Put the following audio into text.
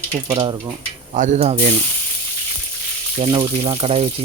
சூப்பராக இருக்கும். அதுதான் வேணும். எண்ணெய் ஊற்றிக்கலாம், கடாய் வச்சு.